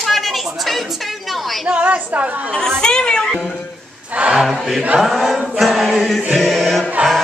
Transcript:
One and it's 229. No, that's no good. The serial. Happy birthday, dear.